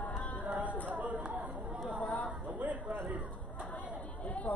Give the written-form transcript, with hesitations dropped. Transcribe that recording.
The went right here.